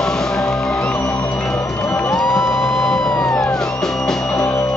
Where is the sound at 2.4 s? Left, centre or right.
Centre.